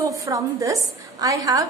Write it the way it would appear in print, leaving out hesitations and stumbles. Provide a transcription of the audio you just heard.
So from this I have